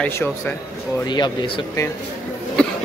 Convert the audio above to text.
Shops है और ये आप देख सकते हैं।